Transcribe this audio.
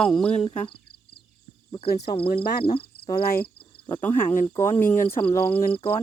20,000ค่ะ บ่เกิน20,000 บาทเนาะต่อไร่เราต้องหาเงินก้อนมีเงินสำรองเงินก้อน